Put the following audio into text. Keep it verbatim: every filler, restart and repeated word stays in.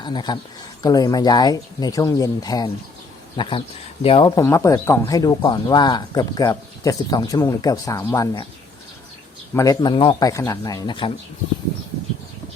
นะครับ ก็เลยมาย้ายในช่วงเย็นแทน นะครับ เดี๋ยวผมมาเปิดกล่องให้ดูก่อนว่าเกือบเกือบเจ็ดสิบสอง ชั่วโมงหรือเกือบ สาม วันเนี่ย เมล็ดมันงอกไปขนาดไหนนะครับ